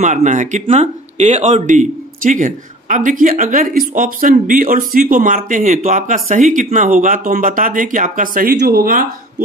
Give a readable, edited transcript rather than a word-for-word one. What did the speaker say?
मारना है, कितना, ए और डी, ठीक है। अब देखिए अगर इस ऑप्शन बी और सी को मारते हैं तो आपका सही कितना होगा, तो हम बता दें कि आपका सही जो होगा वो